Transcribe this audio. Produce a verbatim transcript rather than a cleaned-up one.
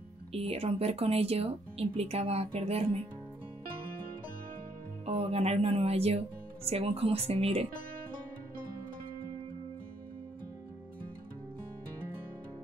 Y romper con ello implicaba perderme o ganar una nueva yo, según cómo se mire.